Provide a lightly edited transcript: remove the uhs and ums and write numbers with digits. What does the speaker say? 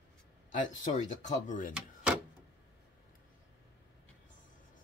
Sorry, the cover in.